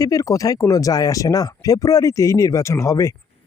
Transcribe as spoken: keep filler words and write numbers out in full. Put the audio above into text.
আসিফের কথায় কোনো যায় আসে না, ফেব্রুয়ারিতেই নির্বাচন হবে।